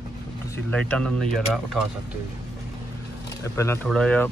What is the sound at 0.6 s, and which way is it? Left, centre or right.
Speech, centre.